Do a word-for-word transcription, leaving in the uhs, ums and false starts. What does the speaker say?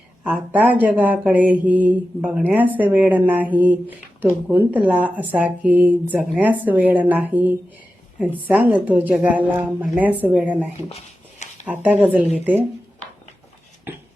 आता जगाकडेही बघण्यास वेळ नाही. तो गुंतला असा की जगण्यास वेळ नाही, सांगतो जगाला मरण्यास वेळ नाही. आता गझल घेते.